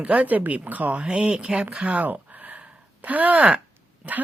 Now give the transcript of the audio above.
ก็จะบีบคอให้แคบเข้า ถ้า